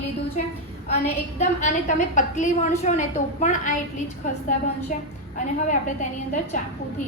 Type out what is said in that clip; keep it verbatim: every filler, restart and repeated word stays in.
લીધું છે અને એકદમ આને તમે પતલી વણશો ને તો પણ આ એટલી જ ખસ્તા બનશે. અને હવે આપણે તેની અંદર ચાકુથી.